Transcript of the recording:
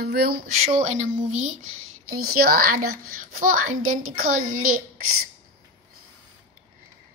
A real show and a movie. And here are the four identical legs.